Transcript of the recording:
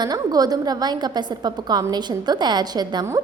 మనం గోధుమ రవ్వ ఇంకా పెసరపప్పు కాంబినేషన్తో తయారు చేద్దాము.